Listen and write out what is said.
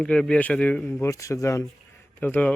করে বিয়ে শাদী বসতে যান তাহলে তো।